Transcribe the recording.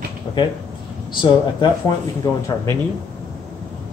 Okay, so at that point we can go into our menu.